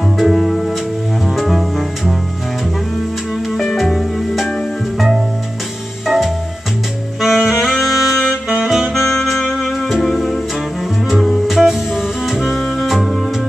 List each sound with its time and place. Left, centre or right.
0.2 s music: centre
3.4 s music: centre
7.2 s saxophone: centre
8.9 s music: centre